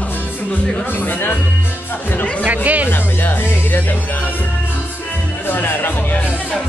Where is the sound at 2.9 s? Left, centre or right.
Left.